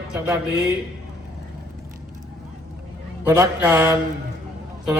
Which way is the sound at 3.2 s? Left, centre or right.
Centre.